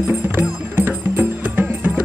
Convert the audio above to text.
(no speech)